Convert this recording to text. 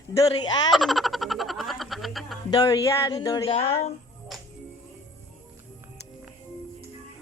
Durian. Durian, durian.